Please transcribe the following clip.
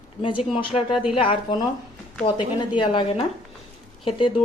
Magic মশলাটা দিলে আর কোনো পথ এখানে দেওয়া লাগে না, খেতে।